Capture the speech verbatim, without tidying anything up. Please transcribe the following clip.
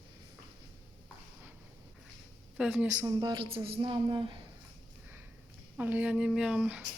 Pewnie są bardzo znane, ale ja nie miałam.